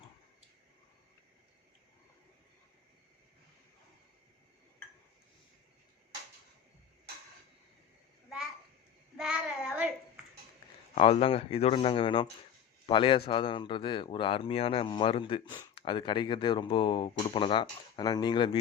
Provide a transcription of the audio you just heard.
வேற லெவல். அவ்வளோதாங்க. இதோட என்னங்க வேணும்? பழைய சாதம்ன்றது ஒரு அருமையான மருந்து. அது கிடைக்கிறதே ரொம்ப கொடுப்பனை தான். அதனால் நீங்களும்.